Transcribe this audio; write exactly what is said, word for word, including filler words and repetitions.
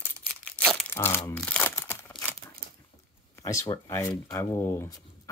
Um, I swear, I, I will...